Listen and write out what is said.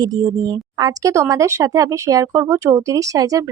Video নিয়ে। আজকে তোমাদের সাথে আমি শেয়ার করব 34 সাইজের।